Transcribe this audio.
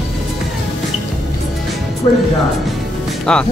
Ah.